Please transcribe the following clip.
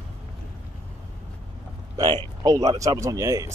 Bang. Whole lot of choppers on your ass.